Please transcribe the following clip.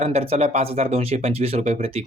दर चालू आहे 5225 रुपये प्रति.